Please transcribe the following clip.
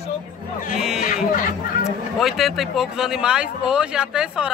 De 80 e poucos animais, hoje é a terça.